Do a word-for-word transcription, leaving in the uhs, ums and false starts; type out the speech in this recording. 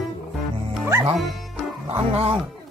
Ngon, ngon, ngon.